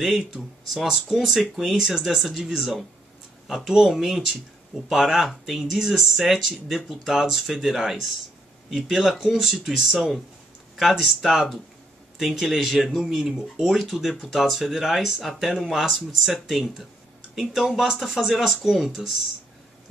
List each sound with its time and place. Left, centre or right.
0.7 s speech: centre